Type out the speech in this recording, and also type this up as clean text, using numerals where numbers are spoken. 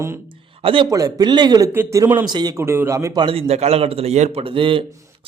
அதே போல் பிள்ளைகளுக்கு திருமணம் செய்யக்கூடிய ஒரு அமைப்பானது இந்த காலகட்டத்தில் ஏற்படுது.